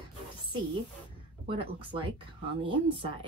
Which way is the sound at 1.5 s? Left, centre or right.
Centre.